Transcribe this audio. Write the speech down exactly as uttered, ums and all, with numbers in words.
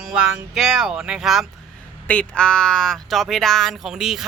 วางแก้วนะครับ ติดอ่าจอเพดานของดี